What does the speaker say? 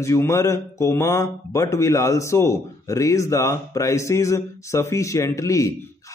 Consumer, comma, but will also raise the prices sufficiently.